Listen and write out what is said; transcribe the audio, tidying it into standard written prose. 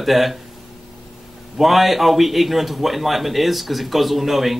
There. Why are we ignorant of what enlightenment is? Because if God's all-knowing,